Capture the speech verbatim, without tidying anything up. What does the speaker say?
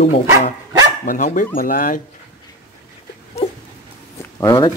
Du mục mà mình không biết mình là ai. Rồi nó.